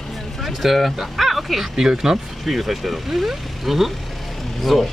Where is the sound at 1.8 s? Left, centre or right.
Centre.